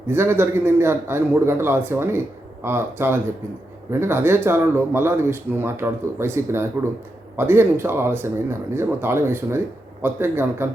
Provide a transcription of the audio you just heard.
నిజంగా జరిగింది ఆయన 3 గంటల ఆలస్యం అని ఆ ఛానల్ చెప్పింది. వెంటనే అదే ఛానల్లో మల్లాది విష్ణు మాట్లాడుతూ వైసీపీ నాయకుడు 15 నిమిషాలు ఆలస్యమైంది అన్న. నిజంగా తాళం వేసి ఉన్నది, ప్రత్యేకంగా.